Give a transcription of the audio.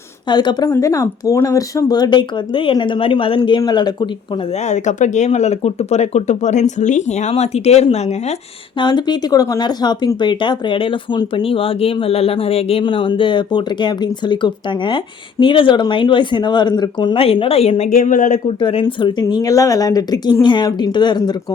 அதுக்கப்புறம் வந்து நான் போன வருஷம் பர்த்டேக்கு வந்து என்னை இந்த மாதிரி மதன் கேம் விளாட கூட்டிகிட்டு போனது. அதுக்கப்புறம் கேம் விளாட கூப்பிட்டு போகிறேன் கூப்பிட்டு போகிறேன்னு சொல்லி ஏமாற்றிட்டே இருந்தாங்க. நான் வந்து பிரீத்தி கூட கொஞ்ச நேரம் ஷாப்பிங் போயிட்டேன். அப்புறம் இடையில ஃபோன் பண்ணி வா கேம் விளாட்லாம், நிறைய கேம் நான் வந்து போட்டிருக்கேன் அப்படின்னு சொல்லி கூப்பிட்டாங்க. நீரஜோட மைண்ட் வாய்ஸ் என்னவாக இருந்திருக்கும்னா, என்னடா என்ன கேம் விளையாட கூப்பிட்டு வரேன்னு சொல்லிட்டு நீங்கள்லாம் விளையாண்டுட்ருக்கீங்க அப்படின்ட்டு தான் இருந்திருக்கும்.